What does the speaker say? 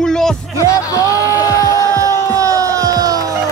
¡Tiempo!